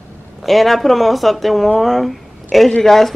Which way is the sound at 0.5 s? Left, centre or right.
Centre.